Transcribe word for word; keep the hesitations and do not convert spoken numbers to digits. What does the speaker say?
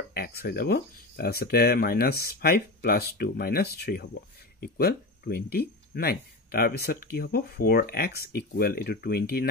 X হৈ যাব তাৰপিছতে minus five plus two minus three হ'ব equal twenty nine তাৰপিছত কি হ'ব four x equal এইটো টুৱেণ্টি।